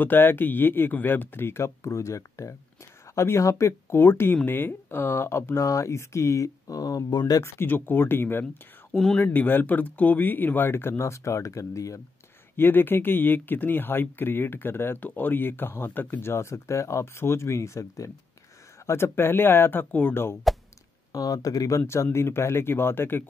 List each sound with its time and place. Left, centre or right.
0.0 s speech: left
7.5 s speech: left
8.9 s speech: centre
9.2 s speech: left
12.5 s speech: left
18.9 s speech: left
21.1 s speech: left